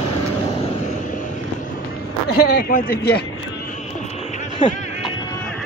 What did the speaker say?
Kwan chi bia.